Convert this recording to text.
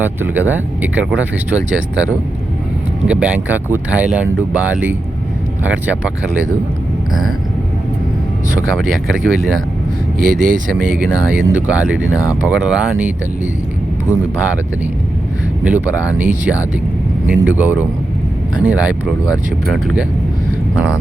నవరాత్రులు కదా, ఇక్కడ కూడా ఫెస్టివల్ చేస్తారు. ఇంకా బ్యాంకాకు, థాయిలాండు, బాలి అక్కడ చెప్పక్కర్లేదు. సో కాబట్టి ఎక్కడికి వెళ్ళినా, ఏ దేశమేగినా ఎందుకు ఆలిడినా పొగడరా నీ తల్లి భూమి భారతిని, నిలుపరా నీ జాతి నిండు గౌరవం అని రాయప్రోలు వారు చెప్పినట్లుగా మనం.